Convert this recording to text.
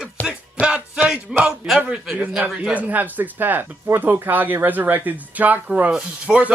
Six Path Sage Mode, everything. He doesn't have six paths. The fourth Hokage resurrected chakra. Fourth